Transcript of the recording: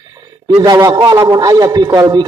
Idza waqa lamun aya fi qalbi.